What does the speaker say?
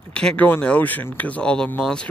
Can't go in the ocean because all the monsters.